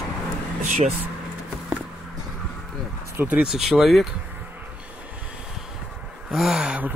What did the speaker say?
Сейчас. 130 человек. Вот.